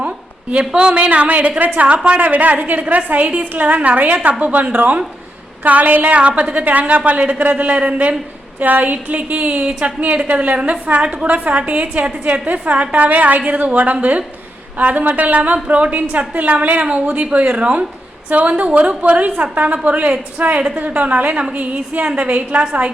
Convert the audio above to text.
எப்போவுமே நாம் எடுக்கிற சாப்பாடை விட அதுக்கு எடுக்கிற சைடிஷில் தான் நிறைய தப்பு பண்ணுறோம். காலையில் ஆப்பத்துக்கு தேங்காய் பால் எடுக்கிறதுலேருந்து, இட்லிக்கு சட்னி எடுக்கிறதுலேருந்து, ஃபேட் கூட ஃபேட்டையே சேர்த்து சேர்த்து ஃபேட்டாகவே ஆகிறது உடம்பு. அது மட்டும் இல்லாமல் ப்ரோட்டீன் சத்து இல்லாமலே நம்ம ஊதி போயிடுறோம். ஸோ வந்து ஒரு பொருள் சத்தான பொருள் எக்ஸ்ட்ரா எடுத்துக்கிட்டோம்னாலே நமக்கு ஈஸியாக அந்த வெயிட் லாஸ் ஆகி.